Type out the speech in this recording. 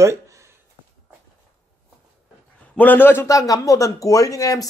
Một lần nữa chúng ta ngắm một lần cuối những em.